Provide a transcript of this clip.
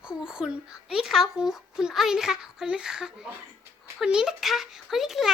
คุณอันนี้ค่ะคุณอ้อยนะคะคนนี้ค่ะ คนนี้นะคะ คนนี้